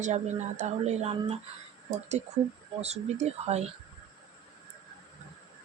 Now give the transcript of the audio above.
যাবে না, তাহলে রান্না করতে খুব অসুবিধে হয়।